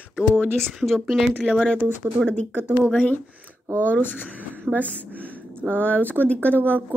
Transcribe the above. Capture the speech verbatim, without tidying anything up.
तो जिस जो P ninety lover है तो उसको थोड़ा दिक्कत तो होगा ही, और उस बस और उसको दिक्कत होगा।